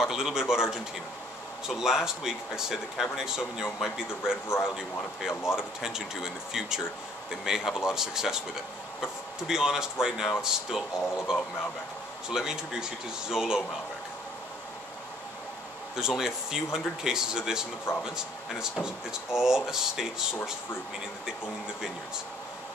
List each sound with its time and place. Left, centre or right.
0.0 s speech: centre
5.3 s speech: left
5.6 s speech: centre
16.0 s speech: centre